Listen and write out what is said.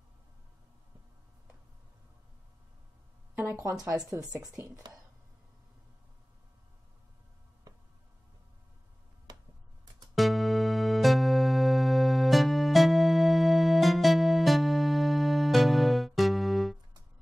And I quantize to the 16th.